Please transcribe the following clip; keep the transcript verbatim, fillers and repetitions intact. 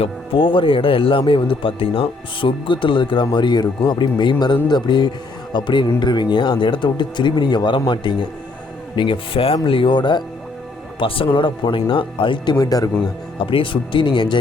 போகிற இடம் எல்லாமே வந்து பார்த்திங்கன்னா சொர்க்கத்தில் இருக்கிற மாதிரியே இருக்கும். அப்படியே மெய் மறந்து அப்படியே அப்படியே நின்றுவீங்க. அந்த இடத்த விட்டு திரும்பி நீங்கள் வர மாட்டீங்க. நீங்கள் ஃபேமிலியோட பசங்களோட போனீங்கன்னா அல்டிமேட்டாக இருக்குங்க. அப்படியே சுற்றி நீங்கள் என்ஜாய்.